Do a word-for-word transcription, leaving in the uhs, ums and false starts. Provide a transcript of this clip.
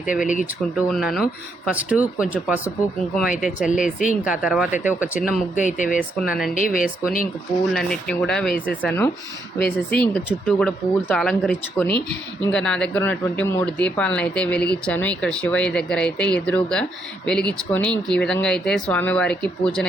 అయితే వెలిగించుకుంటూ ఉన్నాను. ఫస్ట్ కొంచెం పసుపు కుంకుమ అయితే చల్లేసి, ఇంకా తర్వాత అయితే ఒక చిన్న ముగ్గు అయితే వేసుకున్నానండి. వేసుకొని ఇంకా పువ్వులన్నింటినీ కూడా వేసేసాను. వేసేసి ఇంకా చుట్టూ కూడా పువ్వులతో అలంకరించుకొని, ఇంకా నా దగ్గర ఉన్నటువంటి మూడు దీపాలను అయితే వెలిగించాను. ఇక్కడ శివయ్య దగ్గర అయితే ఎదురుగా వెలిగించుకొని, ఇంక ఈ విధంగా అయితే స్వామివారికి పూజన.